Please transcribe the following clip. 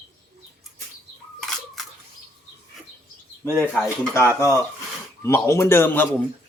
ไม่ได้ขายคุณตาก็ เหมาเหมือนเดิมครับผม